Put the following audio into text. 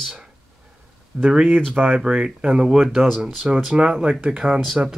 The reeds vibrate and the wood doesn't. So it's not like the concept